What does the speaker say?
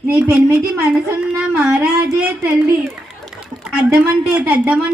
నీ పెనిమిటి మనసున్న మహారాజే తల్లి. అడ్డమంటే తడ్డమంటే.